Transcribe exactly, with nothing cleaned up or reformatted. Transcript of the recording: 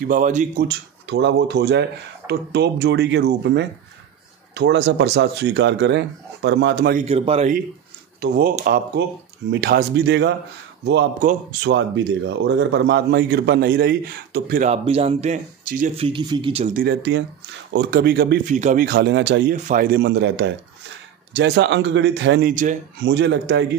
कि बाबा जी कुछ थोड़ा बहुत हो जाए, तो टॉप जोड़ी के रूप में थोड़ा सा प्रसाद स्वीकार करें। परमात्मा की कृपा रही तो वो आपको मिठास भी देगा, वो आपको स्वाद भी देगा। और अगर परमात्मा की कृपा नहीं रही तो फिर आप भी जानते हैं चीज़ें फीकी फीकी चलती रहती हैं, और कभी कभी फीका भी खा लेना चाहिए, फ़ायदेमंद रहता है। जैसा अंक गणित है नीचे, मुझे लगता है कि।